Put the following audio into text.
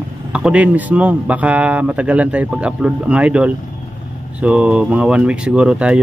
Ako din mismo, baka matagalan tayo pag-upload mga idol. So mga 1 week siguro tayo.